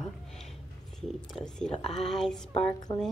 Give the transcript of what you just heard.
See those little eyes sparkling.